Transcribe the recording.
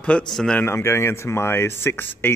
Puts, and then I'm going into my 6/8.